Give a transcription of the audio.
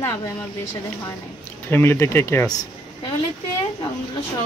না ভাই, আমার বিয়ে শাদী হয় নাই। ফ্যামিলিতে কে কে আছে? ফ্যামিলিতে আলহামদুলিল্লাহ।